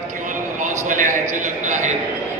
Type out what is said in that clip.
किंवा लॉन्सवाले आहेत, जे लग्न आहेत.